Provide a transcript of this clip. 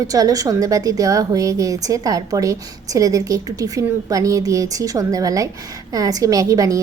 চলো সন্ধেবাতি দেওয়া হয়ে গিয়েছে, তারপরে ছেলেদেরকে একটু টিফিন বানিয়ে দিয়েছি সন্ধেবেলায়। আজকে ম্যাগি বানিয়ে।